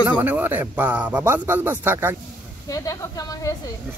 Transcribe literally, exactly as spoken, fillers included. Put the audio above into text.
না মানে ওরে বাবা, বাস বাস বাস থাক। খেয়ে দেখো কেমন হয়েছে।